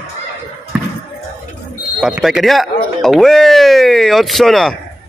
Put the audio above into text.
Patay ka diha. Away! 8 na.